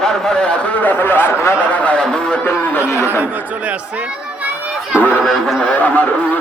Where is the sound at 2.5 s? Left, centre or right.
Left.